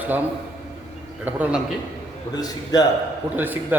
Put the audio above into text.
আসলাম। এটা হোটেল নাম কি? হোটেল শিকদার। হোটেল শিকদার।